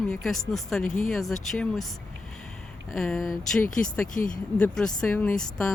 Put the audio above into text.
Якась ностальгія за чимось, чи якийсь такий депресивний стан.